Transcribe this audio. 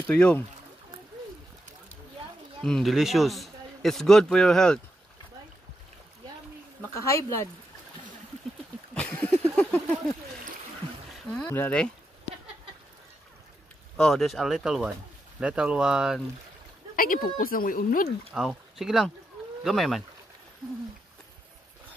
Tuyom. Delicious. It's good for your health. Maka high blood. Ready? Oh, there's a little one. Little one. Ay, gipokus nang way unod. Oh, sige lang. Gamay man.